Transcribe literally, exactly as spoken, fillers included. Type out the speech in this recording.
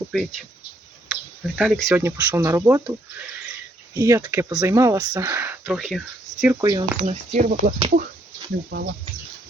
Купити. Віталік сьогодні пішов на роботу. І я таке позаймалася трохи стіркою, понастірувала. Ух, не впала.